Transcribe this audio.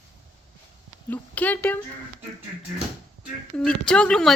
Look at him. ನಿಜವಾಗ್ಲೂ.